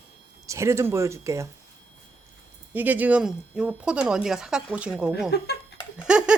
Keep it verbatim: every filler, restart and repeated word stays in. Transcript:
재료 좀 보여줄게요. 이게 지금 요 포도는 언니가 사갖고 오신 거고.